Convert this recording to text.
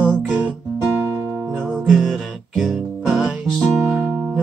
Good, no good at goodbyes.